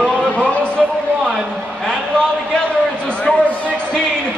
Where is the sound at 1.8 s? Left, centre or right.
Centre.